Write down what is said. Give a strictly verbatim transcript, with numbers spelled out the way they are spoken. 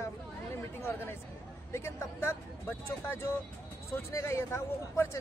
हमने meeting organise की, लेकिन तब तक बच्चों का जो सोचने का ये था वो ऊपर चले।